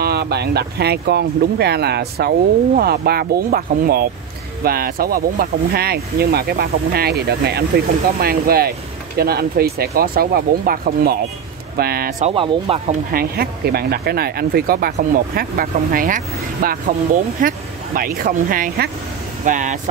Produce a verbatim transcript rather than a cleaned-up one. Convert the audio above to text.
Bạn đặt hai con, đúng ra là sáu ba bốn ba không một và sáu ba bốn ba không hai, nhưng mà cái ba không hai thì đợt này anh Phi không có mang về, cho nên anh Phi sẽ có sáu ba bốn ba không một và sáu ba bốn ba không hai H. Thì bạn đặt cái này, anh Phi có ba không một H, ba không hai H, ba không bốn H, bảy không hai H và.